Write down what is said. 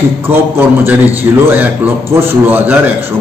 শিক্ষক কর্মচারী ছিল 1,16,100।